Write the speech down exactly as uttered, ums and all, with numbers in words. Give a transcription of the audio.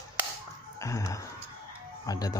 Ah, ada.